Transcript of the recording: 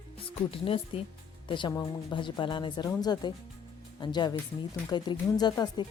Scooty नसती, त्याच्यामुळे मग भाजीपाला आणायचं राहून जाते. आणि ज्यावेळेस मी इथून काहीतरी घेऊन जात असते.